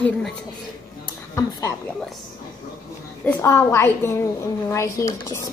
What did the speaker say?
Did myself. I'm fabulous. It's all white, then and right here just.